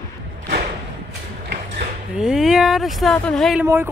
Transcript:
Ja, er staat een hele mooie